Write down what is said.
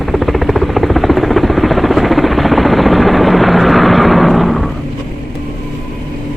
(no speech)